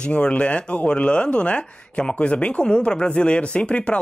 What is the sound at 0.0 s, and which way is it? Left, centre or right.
Speech, left.